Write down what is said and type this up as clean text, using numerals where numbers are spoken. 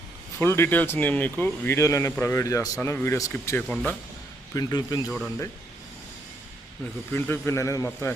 Full details నేను మీకు వీడియోలోనే ప్రొవైడ్ చేస్తాను. వీడియో స్కిప్ చేయకుండా pin to pin చూడండి. మీకు pin to pin అనేది మొత్తం.